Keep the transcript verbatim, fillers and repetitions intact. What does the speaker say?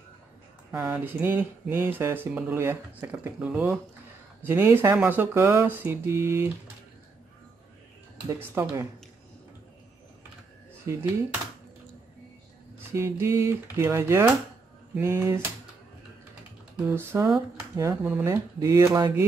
Nah, di sini ini saya simpan dulu ya, saya ketik dulu. Di sini saya masuk ke C D desktop ya. C D C D dir aja. Ini user ya teman-teman ya, dir lagi.